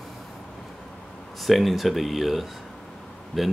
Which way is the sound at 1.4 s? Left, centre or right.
Centre.